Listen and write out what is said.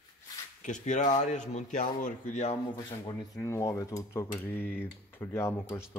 Che aspira aria, smontiamo, richiudiamo, facciamo guarnizioni nuove, tutto così togliamo questo.